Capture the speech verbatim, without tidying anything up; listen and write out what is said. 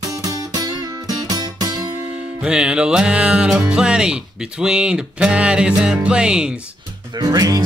In the land of plenty, between the paddies and plains, the rains.